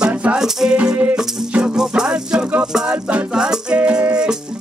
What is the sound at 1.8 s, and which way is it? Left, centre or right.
Rattle, centre.